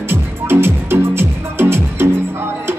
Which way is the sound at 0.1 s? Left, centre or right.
Right.